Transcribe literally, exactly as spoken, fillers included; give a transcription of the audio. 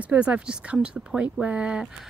I suppose I've just come to the point where